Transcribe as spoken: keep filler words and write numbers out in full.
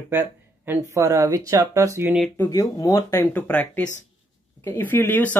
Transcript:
Prepare, and for uh, which chapters you need to give more time to practice. Okay, if you leave some